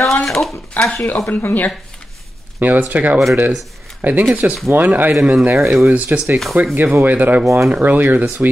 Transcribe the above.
Actually open from here. Yeah, let's check out what it is. I think it's just one item in there. It was just a quick giveaway that I won earlier this week.